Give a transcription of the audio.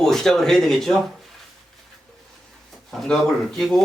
시작을 해야 되겠죠? 장갑을 끼고.